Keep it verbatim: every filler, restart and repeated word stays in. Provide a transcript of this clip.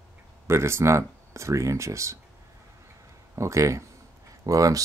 But it's not three inches. Okay, well, I'm